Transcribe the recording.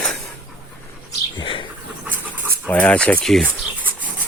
Bayağı çekiyor.